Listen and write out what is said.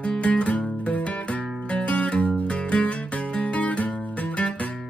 (no speech)